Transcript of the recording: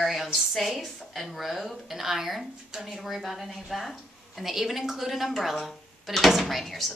Very own safe and robe and iron. Don't need to worry about any of that. And they even include an umbrella, but it doesn't rain here, so.